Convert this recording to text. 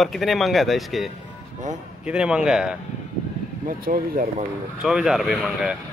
और कितने मांगा था इसके? हाँ? कितने मांगा है? मैं 24,000 मांगा। 24,000 रुपये मांगा है।